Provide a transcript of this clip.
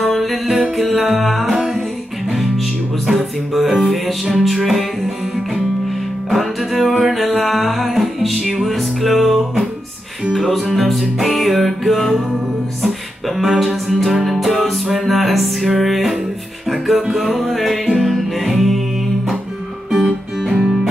Only looking like she was nothing but a vision trick. Under the burning light, she was close, close enough to be her ghost. But my chance turned to dust when I asked her if I could call her your name.